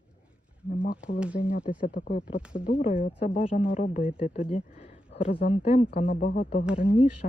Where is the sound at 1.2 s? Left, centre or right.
Centre.